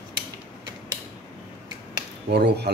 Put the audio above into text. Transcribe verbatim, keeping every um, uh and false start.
وأروح.